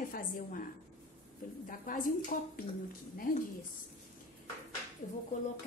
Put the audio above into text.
Fazer uma... Dá quase um copinho aqui, né, disso. Eu vou colocar.